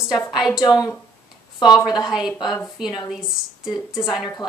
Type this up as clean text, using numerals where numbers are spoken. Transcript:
Stuff. I don't fall for the hype of, you know, these designer